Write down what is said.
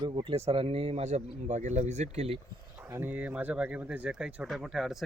गुटले सरांनी माझ्या बागेला व्हिजिट केली आणि माझ्या बागेमध्ये जे काही छोट्या मोठ्या अडचणी.